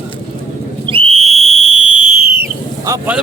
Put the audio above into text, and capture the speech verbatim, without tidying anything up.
ఆ పది.